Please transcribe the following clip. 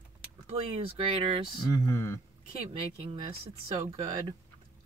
Please, Graeter's, keep making this. It's so good.